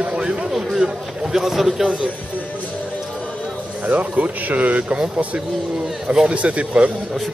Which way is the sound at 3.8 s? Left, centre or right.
Right.